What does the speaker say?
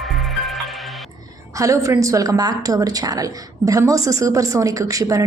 Hello friends, welcome back to our channel. BrahMos super sonic క్షిపణిని.